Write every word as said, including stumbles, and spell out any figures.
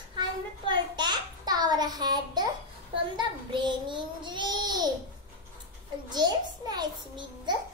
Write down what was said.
And protect our head from the brain injury. James Naismith.